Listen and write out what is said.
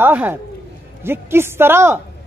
हैं, ये किस तरह।